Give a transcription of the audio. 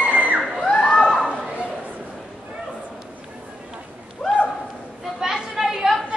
Sebastian, are you up?